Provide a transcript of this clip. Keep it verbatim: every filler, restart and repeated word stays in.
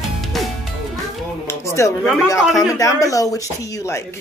Still, remember, y'all, comment down below which tea you like.